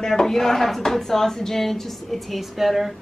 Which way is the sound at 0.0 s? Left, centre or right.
Centre.